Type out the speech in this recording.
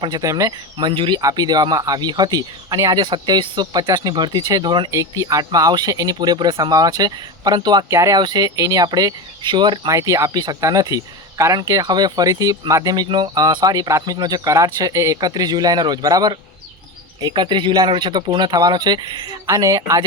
પણ છે તો એમને મંજૂરી આપી દેવામાં આવી હતી. અને આજે 2750ની ભરતી છે, ધોરણ 1થી 8માં આવશે એની પૂરેપૂરી સંભાવના છે. પરંતુ આ ક્યારે આવશે એની આપણે શ્યોર માહિતી આપી શકતા નથી, કારણ કે હવે ફરીથી માધ્યમિકનો, સોરી, પ્રાથમિકનો જે કરાર છે એ 31 જુલાઈના રોજ, બરાબર, 31 જુલાઈના રોજ છે તો પૂર્ણ થવાનો છે. અને આજે